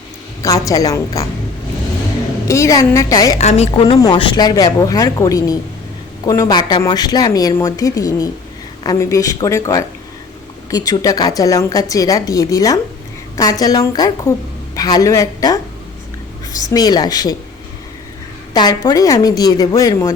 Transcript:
কাঁচা লঙ্কা। এই রান্নাটায় আমি কোনো মশলার ব্যবহার করিনি, কোনো বাটা মশলা আমি এর মধ্যে দিইনি। আমি বেশ করে কিছুটা কাঁচা লঙ্কা চেরা দিয়ে দিলাম। কাঁচা লঙ্কার খুব ভালো একটা স্মেল আসে। তারপরে আমি দিয়ে দেবো এর মধ্যে।